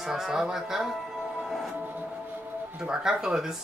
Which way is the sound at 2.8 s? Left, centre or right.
Centre.